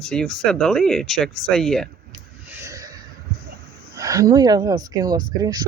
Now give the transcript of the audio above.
Все дали, чек, все є. Ну, я скинула скріншот.